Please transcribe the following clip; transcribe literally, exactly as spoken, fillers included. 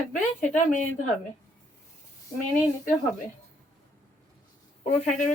থাকবে, সেটা মেনে নিতে হবে, মেনে নিতে হবে। পুরো শাড়িটা।